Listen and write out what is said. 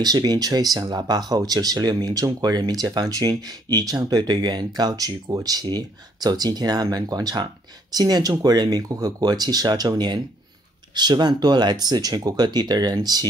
士兵吹响喇叭后，96名中国人民解放军仪仗队队员高举国旗，走进天安门广场，纪念中国人民共和国72周年。10万多来自全国各地的人齐。